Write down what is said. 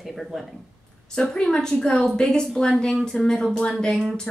Tapered blending. So pretty much you go biggest blending to middle blending to